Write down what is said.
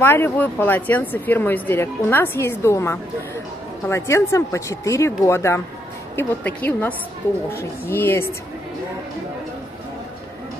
Расхваливаю полотенце фирмы Özdilek. У нас есть дома полотенцем по 4 года. И вот такие у нас тоже есть.